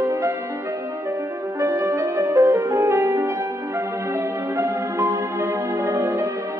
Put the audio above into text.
(no speech)